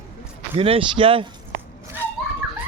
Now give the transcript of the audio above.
Güneş gel.